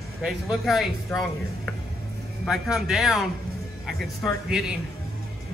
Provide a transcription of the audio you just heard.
Okay, so look how he's strong here. If I come down, I can start getting